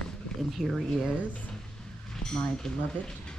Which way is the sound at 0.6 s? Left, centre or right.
Centre.